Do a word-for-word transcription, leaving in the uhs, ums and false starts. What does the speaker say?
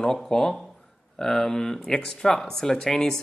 நோக்கம் எக்ஸ்ட்ரா சில சைனீஸ்.